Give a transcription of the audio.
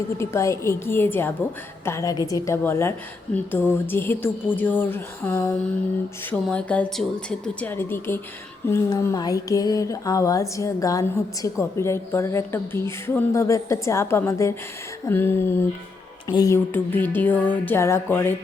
গুটি পায়ে এগিয়ে যাব। তার আগে যেটা বলার, তো যেহেতু পুজোর সময়কাল চলছে, তো চারিদিকে মাইকের আওয়াজ, গান হচ্ছে, কপিরাইট পড়ার একটা ভীষণভাবে একটা চাপ আমাদের এই ইউটিউব ভিডিও যারা করে।